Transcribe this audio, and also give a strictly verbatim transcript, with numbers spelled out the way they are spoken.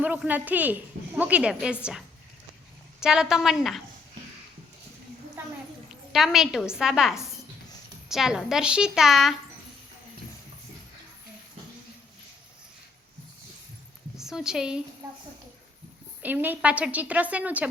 જમરૂખ નથી. મૂકી દે, બેસ જા. ચાલો તમન્ના. ટમેટું, શાબાશ. ચાલો દર્શિતા. શું છે ઈ? એમ નહીં, પાછળ ચિત્ર શેનું છે?